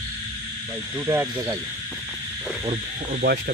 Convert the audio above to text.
ভাই দুটো এক জায়গায়। ওর বয়সটা।